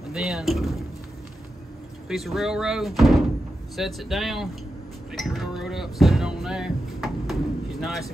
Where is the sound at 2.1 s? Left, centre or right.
Centre.